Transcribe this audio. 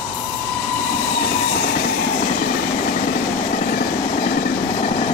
(no speech)